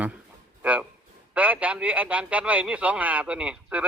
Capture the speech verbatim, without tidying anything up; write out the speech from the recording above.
ครับแต่อาจารย์ที่อาจารย์จัดไว้มีสองหาตัวนี้ซื้อ